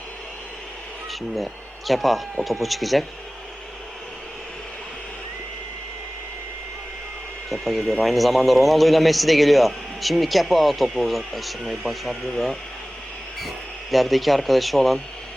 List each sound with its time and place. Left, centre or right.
1.9 s a man's voice: centre
7.5 s a man's voice: centre
13.9 s a man's voice: centre